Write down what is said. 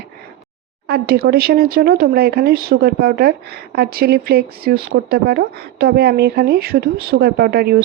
আর ডেকোরেশনের জন্য তোমরা এখানে সুগার পাউডার আর chilli flakes use করতে পারো, তবে আমি এখানে শুধু sugar powder use.